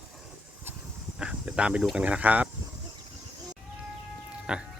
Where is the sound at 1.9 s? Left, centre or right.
Right.